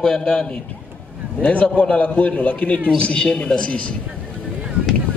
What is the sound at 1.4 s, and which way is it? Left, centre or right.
A man's voice, left.